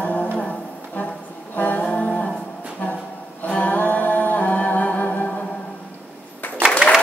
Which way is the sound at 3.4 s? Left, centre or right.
Left.